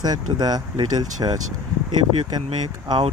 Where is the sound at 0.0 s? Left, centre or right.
Right.